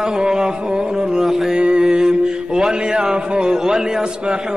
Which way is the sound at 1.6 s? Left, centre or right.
Right.